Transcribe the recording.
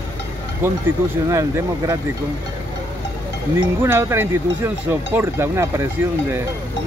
Constitucional, democrático, ninguna otra institución soporta una presión de